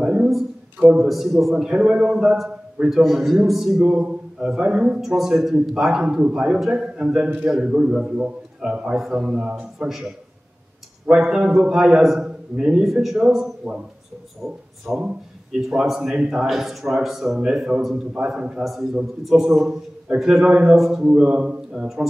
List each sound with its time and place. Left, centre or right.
0.0 s a sound: centre
0.9 s a man's voice: centre
2.8 s a man's voice: centre
3.8 s a sound: centre
4.6 s speech: centre
5.0 s a man's voice: centre
11.1 s a man's voice: centre
14.9 s a man's voice: centre
16.4 s a man's voice: centre
18.6 s a man's voice: centre
20.7 s a man's voice: centre
21.1 s a man's voice: centre